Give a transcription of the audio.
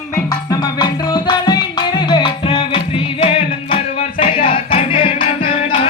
நம்ம வென்றுதலை நிறைவேற்ற வெற்றி வேலன் வருவார் செய்தார். தன்னே.